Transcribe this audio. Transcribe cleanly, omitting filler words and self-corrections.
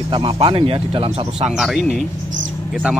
Kita mapanin ya di dalam satu sangkar ini. Kita